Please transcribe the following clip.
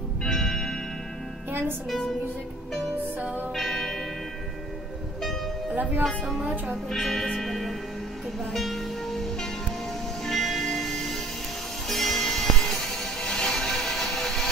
And this amazing music. So, I love you all so much. I hope you enjoyed this video. Goodbye.